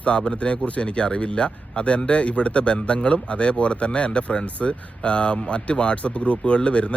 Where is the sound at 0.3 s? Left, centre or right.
Left.